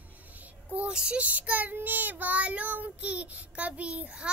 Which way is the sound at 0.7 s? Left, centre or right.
Centre.